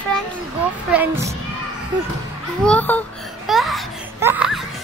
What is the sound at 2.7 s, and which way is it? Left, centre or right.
Speech, centre.